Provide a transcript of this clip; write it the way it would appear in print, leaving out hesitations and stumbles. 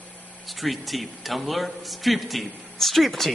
Street Teep Tumblr, Streep Teep. Streep Teep.